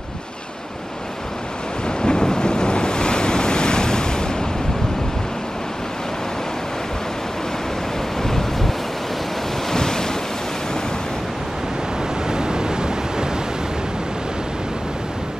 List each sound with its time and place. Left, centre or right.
1.9 s waves: left
8.2 s waves: centre
9.7 s waves: left
12.3 s waves: right